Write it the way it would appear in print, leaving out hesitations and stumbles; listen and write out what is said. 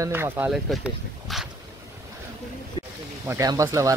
మా కాలేజ్కి వచ్చేసినాయి. మా క్యాంపస్లో.